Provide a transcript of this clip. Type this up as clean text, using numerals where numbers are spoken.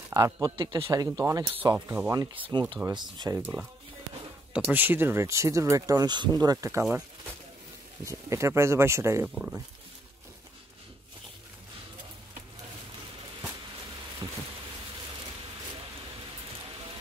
আর প্রত্যেকটা শাড়ি কিন্তু অনেক সফট হবে, অনেক স্মুথ হবে শাড়িগুলো। তারপর সিঁদুর রেড, সিঁদুর রেডটা অনেক সুন্দর একটা কালার, এটার প্রাইস 2200 টাকায় পড়বে।